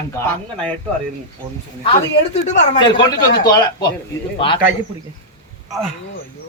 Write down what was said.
பங்கு நான் எட்டு வர இருங்க ஒரு நிமிஷம். அதை எடுத்துட்டு வர சரி, கொண்டுட்டு வந்து தொலை போ. இது கையை பிடிக்க.